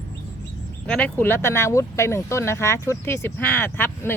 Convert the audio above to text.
ก็ได้ขุนรัตนาวุฒิไปหนึ่งต้นนะคะ ชุดที่15/1